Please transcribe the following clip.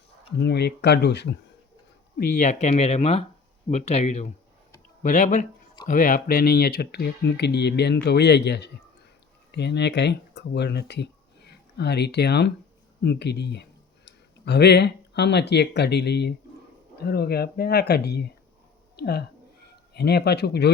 હું એક કાઢું છું, એ આ કેમેરામાં બતાવી દઉં, બરાબર? હવે આપણે એને અહીંયા છત્તું એક મૂકી દઈએ. બેન તો વૈયા ગયા છે, તેને કાંઈ ખબર નથી. આ રીતે આમ મૂકી દઈએ. હવે આમાંથી એક કાઢી લઈએ. ધારો કે આપણે આ કાઢીએ, આ એને પાછું જોઈ.